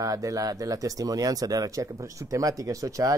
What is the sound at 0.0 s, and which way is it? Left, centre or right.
Speech, right.